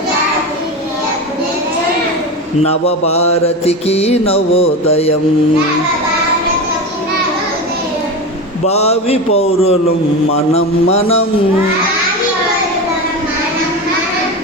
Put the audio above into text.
నవభారతికి నవోదయం. భావి పౌరులం మనం మనం.